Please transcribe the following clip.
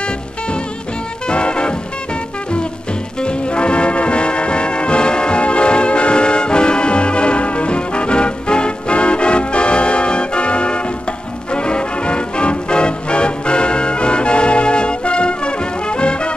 (no speech)